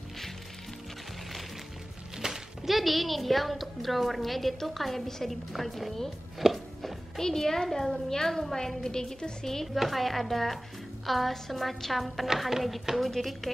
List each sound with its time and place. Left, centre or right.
2.2 s a sound: centre
2.7 s a woman's voice: centre
6.4 s music: centre
7.2 s a child's voice: centre
9.8 s a woman's voice: centre
13.1 s a child's voice: centre